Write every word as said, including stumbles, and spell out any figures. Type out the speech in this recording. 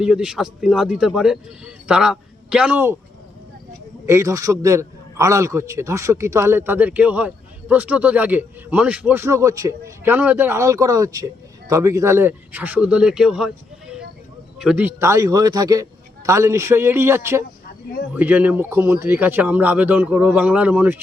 যদি শাস্তি না দিতে পারে, তারা কেন এই ধর্ষকদের আড়াল করছে? ধর্ষক কি তাহলে তাদের কেউ হয়? প্রশ্ন তো জাগে, মানুষ প্রশ্ন করছে কেন এদের আড়াল করা হচ্ছে? তবে কি তাহলে শাসক দলের কেউ হয়? যদি তাই হয়ে থাকে তাহলে নিশ্চয়ই এড়িয়ে যাচ্ছে। ওই জন্যে মুখ্যমন্ত্রীর কাছে আমরা আবেদন করবো, বাংলার মানুষ।